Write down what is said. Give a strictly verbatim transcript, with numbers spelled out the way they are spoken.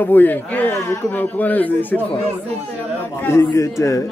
Boye. Kuma kuma c'est fois. Ingete.